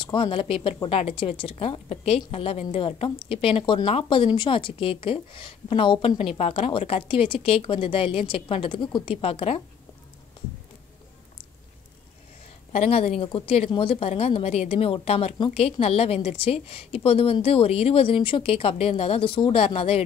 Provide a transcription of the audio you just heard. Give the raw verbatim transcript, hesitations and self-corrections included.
இருக்கும், அதனால் பேப்பர் போட்டு அடைச்சி வச்சுருக்கேன். இப்போ கேக் நல்லா வெந்து வரட்டும். இப்போ எனக்கு ஒரு நாற்பது நிமிஷம் ஆச்சு கேக்கு. இப்போ நான் ஓப்பன் பண்ணி பார்க்குறேன். ஒரு கத்தி வச்சு கேக் வந்ததா இல்லையான்னு செக் பண்ணுறதுக்கு குத்தி பார்க்குறேன். பாருங்கள், அதை நீங்கள் குத்தி எடுக்கும்போது பாருங்கள், அந்த மாதிரி எதுவுமே ஒட்டாமல் இருக்கணும். கேக் நல்லா வெந்துருச்சு. இப்போ வந்து வந்து ஒரு இருபது நிமிஷம் கேக் அப்படியே இருந்தால் தான் அது சூடாக இருந்தால் தான்.